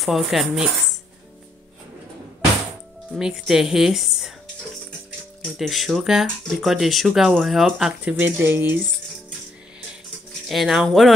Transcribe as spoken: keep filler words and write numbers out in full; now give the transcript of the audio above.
Fork and mix. Mix the yeast with the sugar because the sugar will help activate the yeast. And I'm going to.